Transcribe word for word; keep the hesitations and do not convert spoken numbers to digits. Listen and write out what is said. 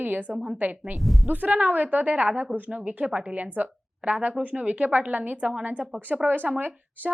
असं म्हणता येत नाही. दुसरं नाव येतं ते राधाकृष्ण विखे पाटील यांचं. राधाकृष्ण विखे पाटलांनी चव्हाणांच्या पक्षप्रवेशामुळे.